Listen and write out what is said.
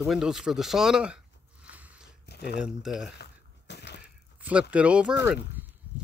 The windows for the sauna, and flipped it over and